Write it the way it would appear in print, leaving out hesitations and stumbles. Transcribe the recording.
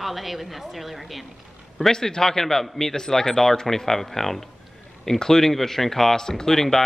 All the hay was necessarily organic. We're basically talking about meat that's like $1.25 a pound, including butchering costs, including